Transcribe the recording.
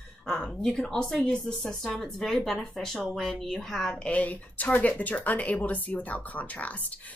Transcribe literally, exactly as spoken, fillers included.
Um, you can also use the system. It's very beneficial when you have a target that you're unable to see without contrast.